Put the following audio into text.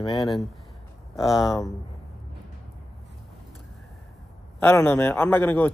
Man. And I don't know, man. I'm not going to go